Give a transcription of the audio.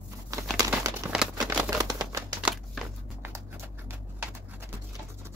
(no speech)